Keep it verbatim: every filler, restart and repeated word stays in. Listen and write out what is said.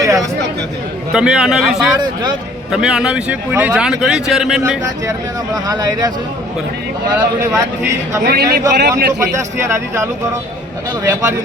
તમે આના વિશે તમે આના વિશે કોઈને જાણ કરી ચેરમેનને? ચેરમેન હમણાં હાલ આવી રહ્યા છે. અમારા જોડે વાત થઈ. અમે પચાસ થી હરાજી ચાલુ કરો, વેપારી.